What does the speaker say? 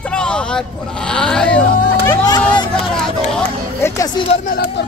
Ay, por ahí va. ¡Bárbara! No. Es que así duerme la tortuga.